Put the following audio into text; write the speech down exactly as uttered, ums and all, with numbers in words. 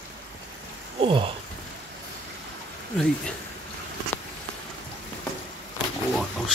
Oh, right. Oh, I'll